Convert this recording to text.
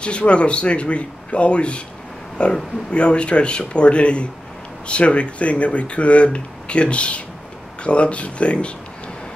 Just one of those things we always tried to support any civic thing that we could, kids clubs and things.